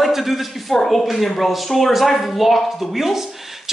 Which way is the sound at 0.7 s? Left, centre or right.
Centre.